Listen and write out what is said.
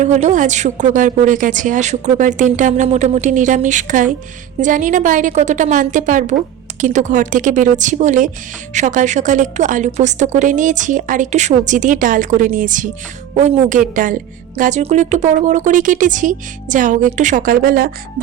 হলো আজ শুক্রবার পড়ে গেছে, আর শুক্রবার দিনটা আমরা মোটামুটি নিরামিষ খাই। জানি না বাইরে কতটা মানতে পারবো, কিন্তু ঘর থেকে বেরোচ্ছি বলে সকাল সকাল একটু আলু পোস্ত করে নিয়েছি আর একটু সবজি দিয়ে ডাল করে নিয়েছি, ওই মুগের ডাল। গাজরগুলো একটু বড় বড় করে কেটেছি, যা হোক একটু সকালবেলা।